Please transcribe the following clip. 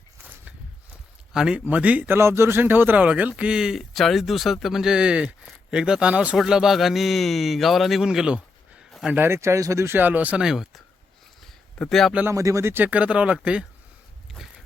आणि मधी त्याला ऑब्झर्वेशन ठेवत राहावं लागेल की 40 दिवसात, म्हणजे एकदा तानावर सोडला बाग आणि गावाला निघून गेलो आणि डायरेक्ट 40व्या दिवशी आलो असं नाही होत. तर ते आपल्याला मध्ये मध्ये चेक करत राहावं लागते.